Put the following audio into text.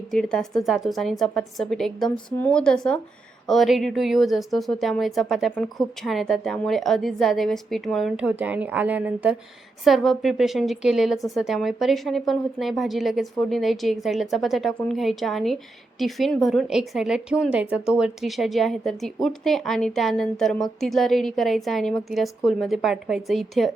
1-1.5 तास तर जातोच आणि चपातीचं पीठ एकदम स्मूथ असं ready to use असतो. सो त्यामुळे चपात्या पण खूप छान येतात. त्यामुळे आधीच जाते वेळेस पीठ मळून ठेवते आणि आल्यानंतर सर्व प्रिपरेशन जे केलेलंच असतं, त्यामुळे परेशानी पण होत नाही. भाजी लगेच फोडणी द्यायची, एक साईडला चपात्या टाकून घ्यायच्या आणि टिफिन भरून एक साईडला ठेवून द्यायचा. तोवर त्रिशा जी आहे तर ती उठते आणि त्यानंतर मग तिला रेडी करायचं आणि मग तिला स्कूलमध्ये पाठवायचं. इथे.